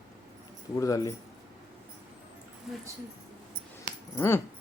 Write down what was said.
तू कुठं चालली? मच्छी. हम्म.